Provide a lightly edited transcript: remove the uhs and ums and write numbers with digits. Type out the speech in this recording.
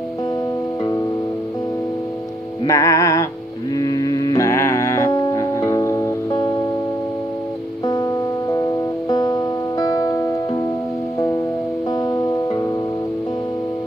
My.